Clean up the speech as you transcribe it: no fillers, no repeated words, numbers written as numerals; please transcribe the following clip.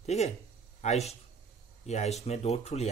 ठीक है, आयुष, ये आयुष में दो ठो लिया।